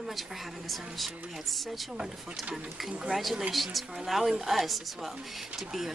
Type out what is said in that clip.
Much for having us on the show. We had such a wonderful time, and congratulations for allowing us as well to be a